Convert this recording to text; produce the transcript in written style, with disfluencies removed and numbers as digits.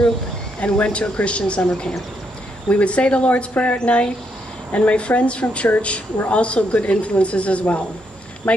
Group and went to a Christian summer camp. We would say the Lord's Prayer at night, and my friends from church were also good influences as well. My